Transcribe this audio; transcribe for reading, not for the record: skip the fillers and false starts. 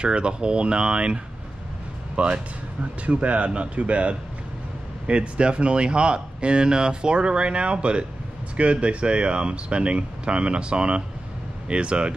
The whole nine, but not too bad, not too bad. It's definitely hot in Florida right now, but it's good. They say spending time in a sauna is good.